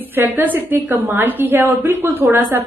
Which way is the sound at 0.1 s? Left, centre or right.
Right.